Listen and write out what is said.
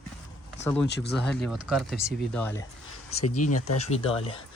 Салончик взагалі, от карти всі в ідеалі. Сидіння теж в ідеалі.